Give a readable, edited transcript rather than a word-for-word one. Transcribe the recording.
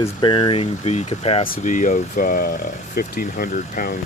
Is bearing the capacity of 1,500 pounds.